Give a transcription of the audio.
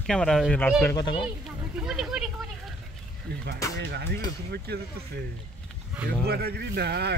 Camera loudspeaker কথা কও। রানী তুমি কি দেখতেছে? না।